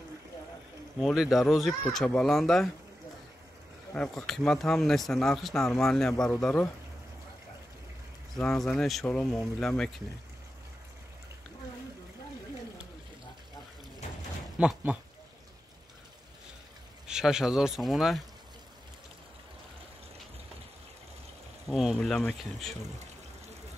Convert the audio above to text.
Моли дарози почабаланда. Қимат ҳам нест, нархаш нормальный, бародаро. Занг зане, иншоалло муомила мекунем. Ма ма 6000 сомона муомила мекунем иншоалло.